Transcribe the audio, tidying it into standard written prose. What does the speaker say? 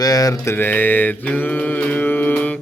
Birthday to you.